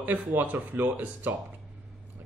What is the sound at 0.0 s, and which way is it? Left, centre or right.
A man's voice, right.